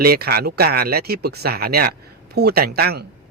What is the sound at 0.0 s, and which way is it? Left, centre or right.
A man's voice, right.